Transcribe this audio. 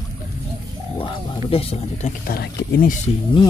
Wah, baru deh selanjutnya kita rakit ini sini.